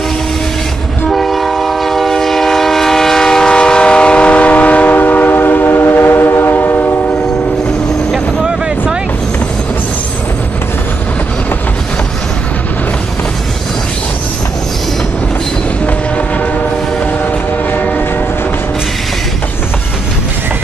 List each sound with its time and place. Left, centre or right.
1.1 s train: centre; by 4.9 s left
4.9 s train: left
6.5 s train: left